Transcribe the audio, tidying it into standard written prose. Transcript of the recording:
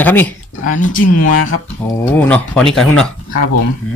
ครับนี่ นี่จิ้นงัวครับ โอ้ เนาะ พอนี่กั๋นหุ้นเนาะ ครับผม